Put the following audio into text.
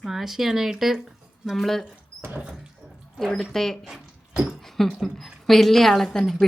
Wash ചെയ്യാനായിട്ട് നമ്മൾ ഇവിടുത്തെ വലിയ ആളെ തന്നെ.